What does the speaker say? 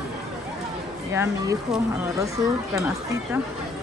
Ya mi hijo agarró su canastita.